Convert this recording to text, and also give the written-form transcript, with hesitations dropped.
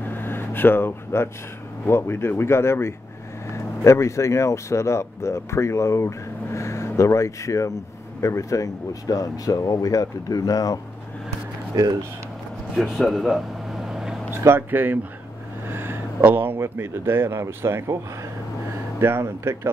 So that's what we do. We got everything else set up, the preload, the right shim, everything was done. So all we have to do now is just set it up. Scott came along with me today, and I was thankful, down and picked up.